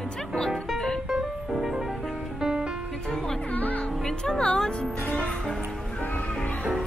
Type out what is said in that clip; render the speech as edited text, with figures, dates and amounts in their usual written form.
괜찮을 것 같은데? 괜찮을 것 같은데? 괜찮아, 진짜.